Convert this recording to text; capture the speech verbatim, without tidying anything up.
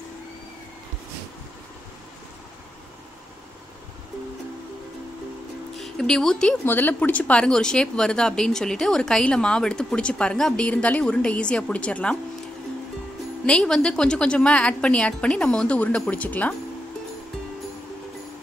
இப்படி ஊற்றி முதல்ல பிடிச்சி பாருங்கள், ஒரு ஷேப் வருதா அப்படின்னு சொல்லிட்டு ஒரு கையில் மாவு எடுத்து பிடிச்சி பாருங்கள். அப்படி இருந்தாலே உருண்டை ஈஸியாக பிடிச்சிடலாம். நெய் வந்து கொஞ்சம் கொஞ்சமாக ஆட் பண்ணி ஆட் பண்ணி நம்ம வந்து உருண்டை பிடிச்சிக்கலாம்.